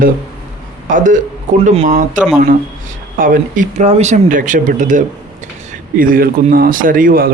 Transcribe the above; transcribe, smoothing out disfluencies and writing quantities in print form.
അത് കൊണ്ട് മാത്രമാണ് അവൻ ഇപ്രാവശ്യം രക്ഷപ്പെട്ടത്. ഇത് കേൾക്കുന്ന സരയു.